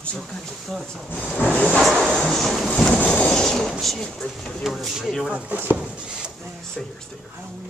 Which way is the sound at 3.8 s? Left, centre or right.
Centre.